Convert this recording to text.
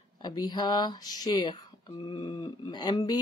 Abiha Sheikh, MB.